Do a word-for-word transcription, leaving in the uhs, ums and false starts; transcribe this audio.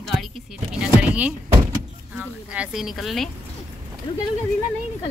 गाड़ी की सीट भी ना करेंगे हम, ऐसे ही निकल लें। रुक जा रुक जा रीना, नहीं निकल।